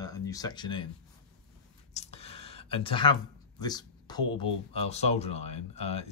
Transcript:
A new section in. And to have this portable soldering iron.